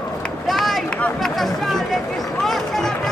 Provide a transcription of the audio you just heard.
די, בבקשה, לזכרו של.